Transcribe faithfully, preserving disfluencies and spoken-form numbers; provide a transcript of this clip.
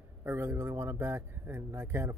I really, really want it back, and I can't